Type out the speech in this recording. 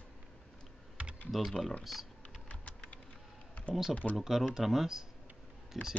Dos valores. Vamos a colocar otra más que se